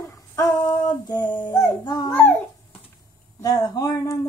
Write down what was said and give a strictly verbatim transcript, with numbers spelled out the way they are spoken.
All day long. The horn on the